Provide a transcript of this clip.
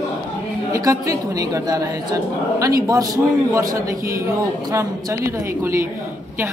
एकत्रित हुने गर्दा रहेछन्। अनि वर्षौँ वर्षदेखि यो क्रम चलिरहेकोले त्यहाँ।